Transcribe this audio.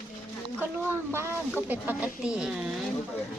ก็ร่วงบ้างก็เป็นปกติ